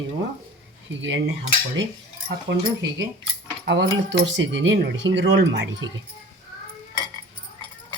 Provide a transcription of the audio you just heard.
ನೀವು ಹೀಗೆ ಎಣ್ಣೆ ಹಾಕ್ಕೊಳ್ಳಿ. ಹಾಕ್ಕೊಂಡು ಹೀಗೆ ಆವಾಗಲೂ ತೋರಿಸಿದ್ದೀನಿ ನೋಡಿ, ಹಿಂಗೆ ರೋಲ್ ಮಾಡಿ ಹೀಗೆ.